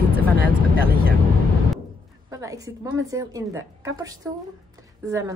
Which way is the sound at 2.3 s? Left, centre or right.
Centre.